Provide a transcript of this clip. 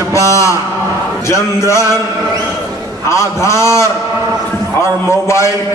जनधन, आधार और मोबाइल।